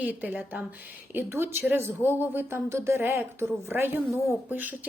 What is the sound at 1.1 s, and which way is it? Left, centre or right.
A woman's voice, right.